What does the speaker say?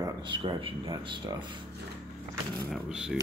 Out and scratch and dent stuff. And that was the